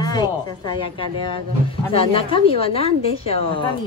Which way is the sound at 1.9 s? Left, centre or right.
Left.